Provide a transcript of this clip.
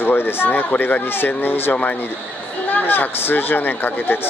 すごいですね。これが2000年以上前に百数十年かけて。